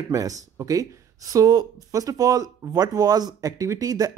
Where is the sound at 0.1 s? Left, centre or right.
Right.